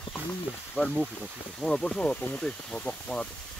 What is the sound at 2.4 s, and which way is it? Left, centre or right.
Speech, centre.